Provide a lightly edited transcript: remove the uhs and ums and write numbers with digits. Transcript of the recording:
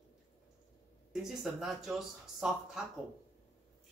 This is the nachos soft taco.